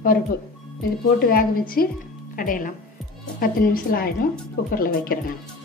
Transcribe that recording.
பருப்பு இது போட்டு வேக வச்சு கடையலாம். 10 நிமிஷத்தில் ஆகிடும். குக்கரில் வைக்கிறேன் நான்.